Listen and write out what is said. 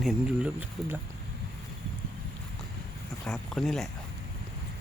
เห็นอยู่ลึบๆลับ นะครับก็นี่แหละ